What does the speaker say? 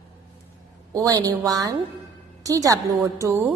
ONE 1, TWO 2.